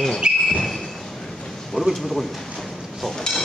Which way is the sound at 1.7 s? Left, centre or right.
Centre.